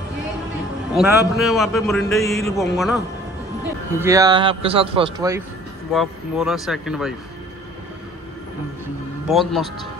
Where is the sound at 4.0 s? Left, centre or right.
Centre.